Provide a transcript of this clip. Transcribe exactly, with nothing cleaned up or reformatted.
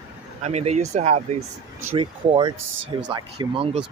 I mean, they used to have these three courts. It was like humongous.